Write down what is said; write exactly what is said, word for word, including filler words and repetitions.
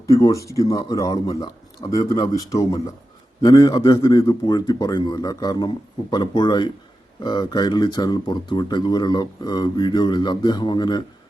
കൊട്ടിഘോഷിക്കുന്ന ഒരാളുമല്ല. അദ്ദേഹത്തിന് അത് ഇഷ്ടവുമല്ല. ഞാൻ അദ്ദേഹത്തിനെ ഇത് പുകഴ്ത്തി പറയുന്നതല്ല. കാരണം പലപ്പോഴായി ആ, കൈരളി ചാനൽ പുറത്തുവിട്ട ഇതുപോലെയുള്ള ആ, വീഡിയോകളിൽ അദ്ദേഹം അങ്ങനെ.